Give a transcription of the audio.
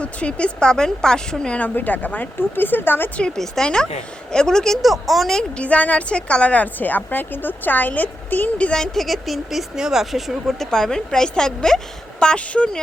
Three piece পাবেন 599 টাকা, মানে টু পিসের দামে থ্রি পিস, তাই না? হ্যাঁ। এগুলো কিন্তু অনেক ডিজাইন আছে, কালার আছে। আপনারা কিন্তু চাইলে তিন ডিজাইন থেকে তিন পিস নিয়েও ব্যবসা শুরু করতে পারবেন। প্রাইস থাকবে 500।